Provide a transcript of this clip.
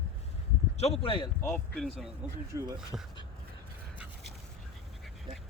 Çabuk buraya gel. Aferin sana. Nasıl uçuyor be? Gel.